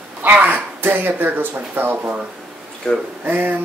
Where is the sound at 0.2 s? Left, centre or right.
Right.